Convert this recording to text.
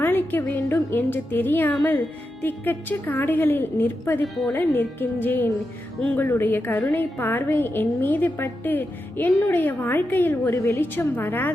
சமாளிக்க வேண்டும் என்று தெரியாமல் திக்கற்ற காடுகளில் நிற்பது போல நிற்கின்றேன். உங்களுடைய கருணை பார்வை என் மீது பட்டு என்னுடைய வாழ்க்கையில் ஒரு வெளிச்சம் வராத.